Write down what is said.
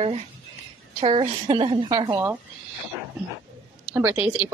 than normal. My birthday is April.